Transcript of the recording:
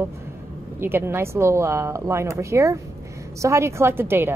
You get a nice little line over here. So how do you collect the data?